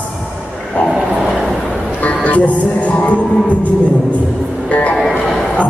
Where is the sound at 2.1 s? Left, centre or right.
Left.